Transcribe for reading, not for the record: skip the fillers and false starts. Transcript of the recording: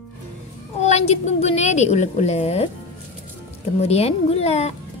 Lanjut bumbune diulek-ulek. Kemudian gula.